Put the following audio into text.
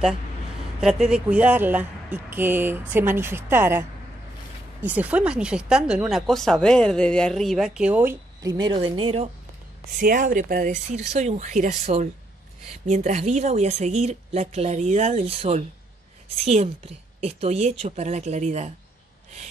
Traté de cuidarla y que se manifestara. Y se fue manifestando en una cosa verde de arriba que hoy, 1 de enero, se abre para decir: soy un girasol. Mientras viva voy a seguir la claridad del sol. Siempre estoy hecho para la claridad.